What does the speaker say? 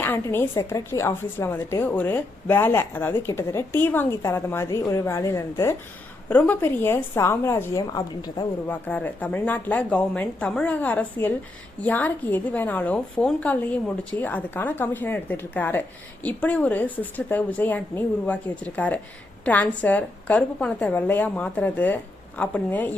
Antony secretary ஆஃபீஸில் வந்துட்டு ஒரு வேலை, அதாவது கிட்டத்தட்ட டீ வாங்கி தராத மாதிரி ஒரு வேலையிலேருந்து ரொம்ப பெரிய சாம்ராஜ்யம் அப்படின்றத உருவாக்குறாரு. தமிழ்நாட்டில் கவர்மெண்ட், தமிழக அரசியல் யாருக்கு எது வேணாலும் ஃபோன் கால்லையே முடிச்சு அதுக்கான கமிஷனை எடுத்துட்டு இருக்காரு. இப்படி ஒரு சிஸ்டத்தை விஜய் ஆண்டனி உருவாக்கி வச்சிருக்காரு. டிரான்ஸ்ஃபர், கருப்பு பணத்தை வெள்ளையா மாத்துறது அப்படின்னு.